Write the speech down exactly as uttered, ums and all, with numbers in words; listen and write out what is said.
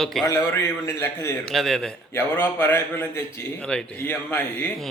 వాళ్ళు ఎవరు ఈవిడ్ని లెక్క చేయరు. అదే అదే. ఎవరో పరాయి పిల్లని తెచ్చి రైట్. ఈ అమ్మాయి.